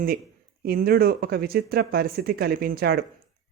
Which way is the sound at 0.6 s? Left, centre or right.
Right.